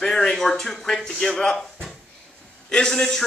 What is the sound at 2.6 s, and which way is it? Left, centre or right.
Speech, centre.